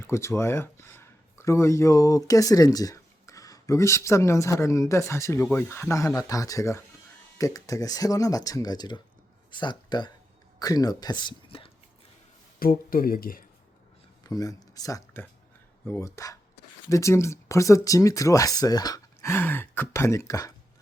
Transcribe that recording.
그 좋아요. 그리고 이 가스레인지 여기 13년 살았는데 사실 요거 하나하나 다 제가 깨끗하게 새거나 마찬가지로 싹 다 clean up 했습니다. 부엌도 여기 보면 싹 다 요거 다. 근데 지금 벌써 짐이 들어왔어요. 급하니까.